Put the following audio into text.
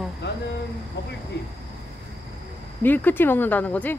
나는 버블티. 밀크티 먹는다는 거지?